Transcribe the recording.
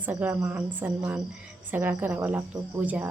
सगळा मान सन्मान सगळा करावा लागतो, पूजा.